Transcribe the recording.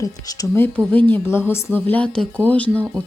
Що ми повинні благословляти кожного у